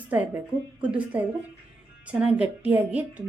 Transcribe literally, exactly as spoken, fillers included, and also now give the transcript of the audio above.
ಕುದಿಸ್ತಾ ಇರಬೇಕು. ಕುದಿಸ್ತಾ ಇದ್ದರೆ ಚೆನ್ನಾಗಿ ಗಟ್ಟಿಯಾಗಿ ತುಂಬ.